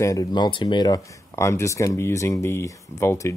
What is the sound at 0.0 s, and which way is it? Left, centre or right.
Speech, centre.